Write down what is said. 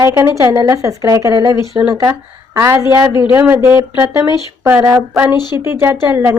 Like आणि चॅनलला subscribe करायला विसरू नका. आज या व्हिडिओमध्ये प्रथमेश परब आणि क्षितिजाच्या लग्न.